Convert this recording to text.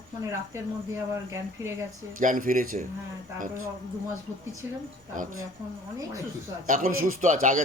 মানে রাতের মধ্যে আবার জ্ঞান ফিরে গেছে। জ্ঞান ফিরেছে। হ্যাঁ, তারপরে 2 মাস ভর্তি ছিলেন, তারপরে এখন অনেক সুস্থ আছে। এখন সুস্থ আছে, আগে।